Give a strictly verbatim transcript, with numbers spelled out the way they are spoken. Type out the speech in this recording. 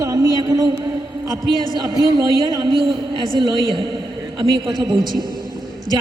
আমি এখনও, আপনি অ্যাজ আপনিও লয়ার, আমিও as a lawyer আমি এ কথা বলছি। যে।